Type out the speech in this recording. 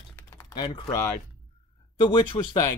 and cried. The witch was thankful.